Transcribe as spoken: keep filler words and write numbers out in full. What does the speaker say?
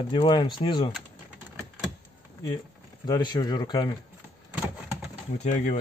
Поддеваем снизу и дальше уже руками вытягиваем.